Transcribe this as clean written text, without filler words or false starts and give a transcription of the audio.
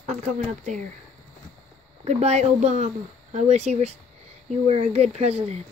I'm coming up there. Goodbye, Obama. I wish you were a good president.